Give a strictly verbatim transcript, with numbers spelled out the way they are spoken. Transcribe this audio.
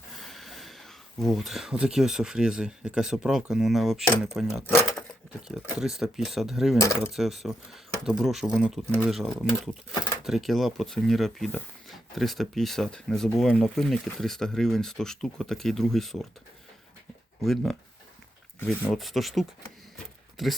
Вот. Отакі ось фрези. Якась оправка, ну вона взагалі непонятна. Такі от триста п'ятдесят гривень за це все добро, щоб воно тут не лежало. Ну, тут три кіла по ціні рапіда. триста п'ятдесят. Не забуваємо напильники, триста гривень сто штук, отакий другий сорт. Видно? Видно, от сто штук.